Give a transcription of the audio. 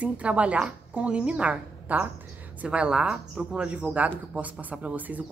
Sim trabalhar com liminar, tá? Você vai lá, procura um advogado que eu posso passar para vocês o